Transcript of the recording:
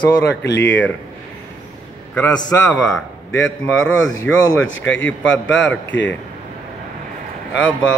40 лир. Красава! Дед Мороз, елочка и подарки.